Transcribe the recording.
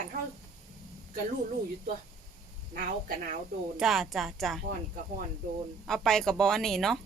านเฮา ก็รู้ๆอยู่ตัว หนาวก็หนาวโดน จ้าจ้าจ้า ฮ้อนก็ฮ้อนโดน เอาไปกับบ่อันนี้เนาะ